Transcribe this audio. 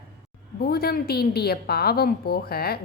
பூதம் தீண்டிய பாவம் போக.